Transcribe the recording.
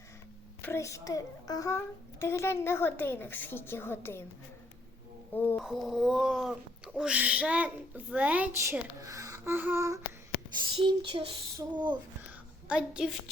Прийти. Ага, ти глянь на годинник, скільки годин. Ого, уже вечір. Ага, 7 часов. А.